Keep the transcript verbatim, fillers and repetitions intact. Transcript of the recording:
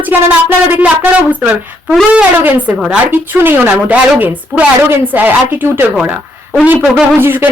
কেননা আপনারা দেখলে আপনারাও বুঝতে পারবেন, পুরোই অ্যারোগেন্সে ভরা, আর কিচ্ছু নেই ওনার মধ্যে, অ্যারোগেন্স, পুরো অ্যারোগেন্স অ্যাটিটিউডে ভরা। উনি প্রভু যিশুকে।